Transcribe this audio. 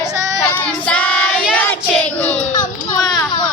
Kasih sayang cikgu.